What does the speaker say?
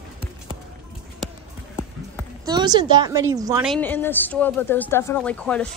There isn't that many running in this store, but there's definitely quite a few.